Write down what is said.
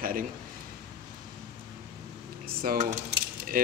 Padding. So.